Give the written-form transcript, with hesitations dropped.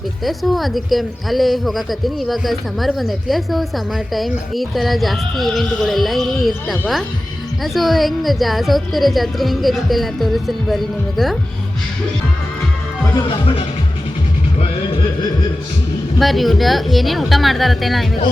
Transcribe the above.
ಇತ್ತು. ಸೊ ಅದಕ್ಕೆ ಅಲ್ಲೇ ಹೋಗಾಕತ್ತೀನಿ. ಇವಾಗ ಸಮರ್ ಬಂದೈತ್ಲೆ, so summer time ಈ ಥರ ಜಾಸ್ತಿ ಇವೆಂಟ್ಗಳೆಲ್ಲ ಇಲ್ಲಿ ಇರ್ತಾವ. ಸೊ ಹೆಂಗೆ ಸೌತ್ ಕೊರಿಯಾ ಜಾತ್ರೆ ಹೆಂಗೆ ಐತೆ ನಾ ತೋರಿಸ್ತೀನಿ ಬರ್ರಿ ನಿಮಗೆ. ಬರ್ರಿ, ಇವ್ರು ಏನೇನು ಊಟ ಮಾಡ್ತಾರತ್ತೆ ನಾ ನಿಮಗೆ.